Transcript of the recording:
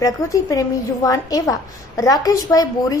પ્રકૃતિ પ્રેમી યુવાન એવા રાકેશભાઈ બોરી.